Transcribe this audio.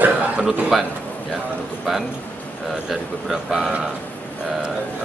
Penutupan, ya, penutupan dari beberapa.